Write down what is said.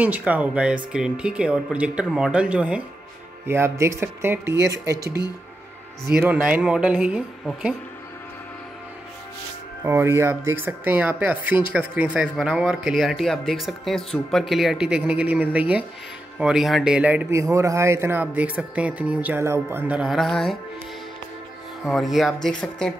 Inch का होगा ये स्क्रीन, ठीक है। और प्रोजेक्टर मॉडल जो है ये आप देख सकते हैं TSHD09 model है ये, ओके। और ये आप देख सकते हैं यहाँ पे 80 इंच का स्क्रीन साइज़ बना हुआ और क्लियरिटी आप देख सकते हैं, सुपर क्लियरिटी देखने के लिए मिल रही है। और यहाँ डे लाइट भी हो रहा है इतना, आप देख सकते हैं इतनी उजाला अंदर आ रहा है। और ये आप देख सकते हैं।